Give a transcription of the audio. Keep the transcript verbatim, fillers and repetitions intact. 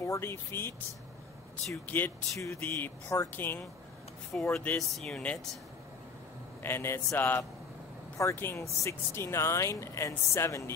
forty feet to get to the parking for this unit, and it's uh, parking sixty-nine and seventy.